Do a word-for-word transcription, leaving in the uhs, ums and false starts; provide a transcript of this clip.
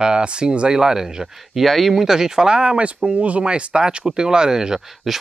Uh, cinza e laranja. E aí muita gente fala: ah, mas para um uso mais tático tem o laranja. Deixa eu